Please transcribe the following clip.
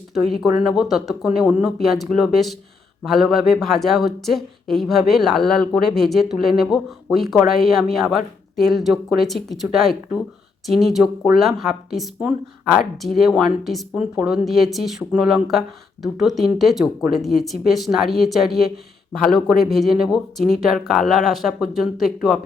তৈরি করে নেব। ততক্ষণে অন্য পেঁয়াজগুলো বেশ ভালোভাবে ভাজা হচ্ছে। এইভাবে লাল লাল করে ভেজে তুলে নেব। ওই কড়াইয়ে আমি আবার তেল যোগ করেছি, কিছুটা একটু চিনি যোগ করলাম হাফ টিস্পুন, আর জিরে 1 টিস্পুন ফোড়ন দিয়েছি, শুকনো লঙ্কা দুটো তিনটে যোগ করে দিয়েছি। বেশ নাড়িয়ে চাড়িয়ে ভালো করে ভেজে নেব। চিনিটার কালার আসা পর্যন্ত একটু।